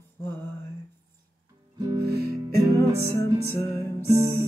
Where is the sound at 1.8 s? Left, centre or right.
Centre.